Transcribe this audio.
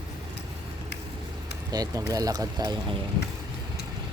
Kahit maglalakad tayo ngayon.